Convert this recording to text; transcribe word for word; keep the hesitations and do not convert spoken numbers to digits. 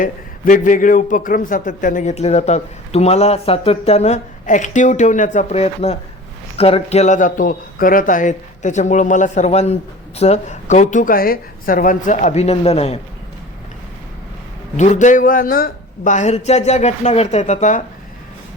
वेगवेगळे उपक्रम सातत्याने घेतले जातात. तुम्हाला सातत्यानं ॲक्टिव्ह ठेवण्याचा प्रयत्न कर केला जातो, करत आहेत. त्याच्यामुळं मला सर्वांचं कौतुक आहे, सर्वांचं अभिनंदन आहे. दुर्दैवानं बाहेरच्या ज्या घटना घडत आहेत आता.